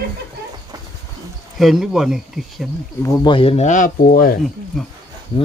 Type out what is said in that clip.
เห็นอยู่บ่นี่ที่เขียนนี่ บ่เห็นนะปู่เอ้ย เนาะ